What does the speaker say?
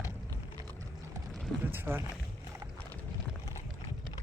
Lütfen.